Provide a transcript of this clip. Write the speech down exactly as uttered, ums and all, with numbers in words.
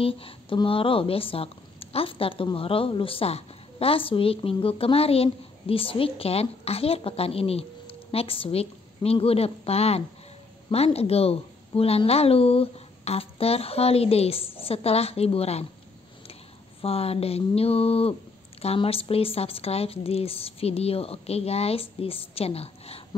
Tomorrow, besok. After tomorrow, lusa. Last week, minggu kemarin. This weekend, akhir pekan ini. Next week, minggu depan. Month ago, bulan lalu. After holidays, setelah liburan. For the newcomers, please subscribe this video, okay guys, this channel.